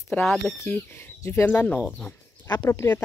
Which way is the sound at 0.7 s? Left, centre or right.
Left.